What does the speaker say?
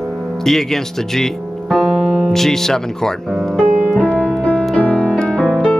E against the G7 chord.